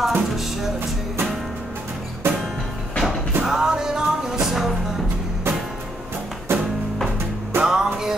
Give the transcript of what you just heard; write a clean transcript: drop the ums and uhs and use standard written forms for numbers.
To shed a tear. Frowning on yourself, my dear. Wrong.